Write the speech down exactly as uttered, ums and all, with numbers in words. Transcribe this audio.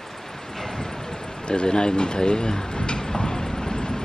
Ở dưới này mình thấy.